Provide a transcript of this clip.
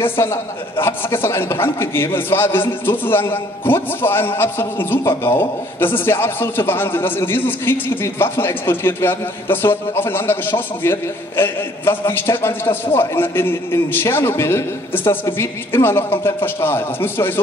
Hat es gestern einen Brand gegeben. Wir sind sozusagen kurz vor einem absoluten Supergau. Das ist der absolute Wahnsinn, dass in dieses Kriegsgebiet Waffen exportiert werden, dass dort aufeinander geschossen wird. Wie stellt man sich das vor? In Tschernobyl ist das Gebiet immer noch komplett verstrahlt. Das müsst ihr euch so